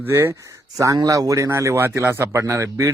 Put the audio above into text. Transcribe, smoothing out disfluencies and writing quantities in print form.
म्हणजे चांगला वडे नाले वाहतील असा पडणार आहे. बीड.